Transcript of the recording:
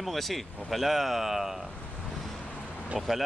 Que sí, ojalá. Ojalá.